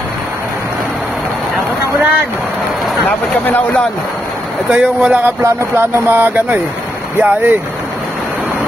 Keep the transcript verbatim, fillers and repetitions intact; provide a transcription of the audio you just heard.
Abot ng ulan! Dapat kami na ulan. Ito yung wala ka plano-plano mag ano eh, biyahe.